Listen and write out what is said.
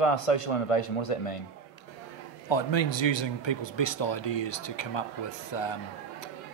Social innovation, what does that mean? Oh, it means using people's best ideas to come up with